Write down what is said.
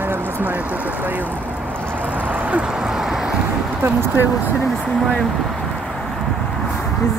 Наверное, знает этот район. Потому что я его все время снимаю из